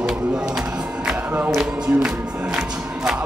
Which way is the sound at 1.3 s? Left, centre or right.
Right.